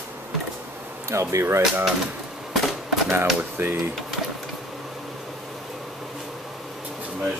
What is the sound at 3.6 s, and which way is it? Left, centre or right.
Speech, right.